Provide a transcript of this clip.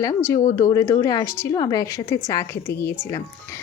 যে ও দৌড়ে দৌড়ে আসছিল, আমরা একসাথে চা খেতে গিয়েছিলাম।